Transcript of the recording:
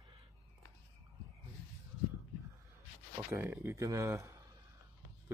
Okay, we're gonna